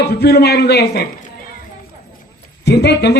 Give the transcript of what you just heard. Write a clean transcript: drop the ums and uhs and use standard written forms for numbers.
పిప్పీలు మారంగా వేస్తారు. కింద.